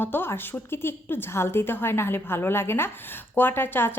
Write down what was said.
মতো। আর শুটকিতে একটু ঝাল দিতে হয়, না হলে ভালো লাগে না। কোয়াটার চা।